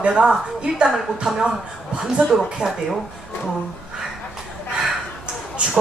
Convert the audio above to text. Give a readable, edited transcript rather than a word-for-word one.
내가 일당을 못하면 밤새도록 해야 돼요. 죽어.